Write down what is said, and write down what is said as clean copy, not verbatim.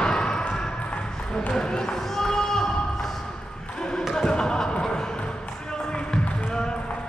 強すぎ。